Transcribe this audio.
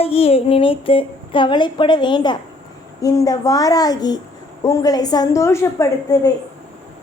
வாராகியை நினைத்து கவலைப்பட வேண்டாம். இந்த வாராகி உங்களை சந்தோஷப்படுத்தவே.